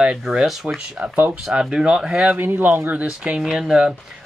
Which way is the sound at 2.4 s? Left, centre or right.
Right.